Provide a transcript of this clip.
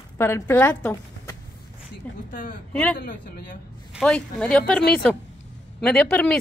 Para el plato. Si gusta, Mira. Córtelo y se lo lleva. Hoy me dio permiso. Me dio permiso.